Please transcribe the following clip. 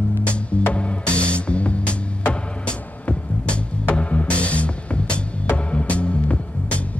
(no speech)